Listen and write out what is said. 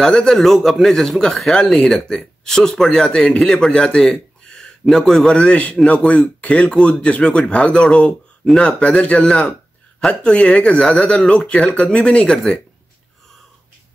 ज़्यादातर लोग अपने जिस्म का ख्याल नहीं रखते, सुस्त पड़ जाते हैं, ढीले पड़ जाते हैं। न कोई वर्जिश, न कोई खेल कूद जिसमें कुछ भाग दौड़ हो, न पैदल चलना। हद तो यह है कि ज़्यादातर लोग चहलकदमी भी नहीं करते।